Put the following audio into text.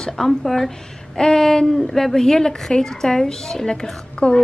Amper. En we hebben heerlijk gegeten thuis. Lekker gekookt.